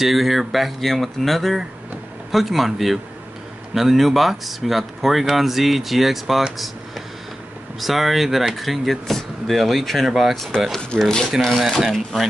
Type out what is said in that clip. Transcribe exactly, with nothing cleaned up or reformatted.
Diego here, back again with another Pokemon view. Another new box. We got the Porygon Z G X box. I'm sorry that I couldn't get the Elite Trainer box, but we were looking on that, and right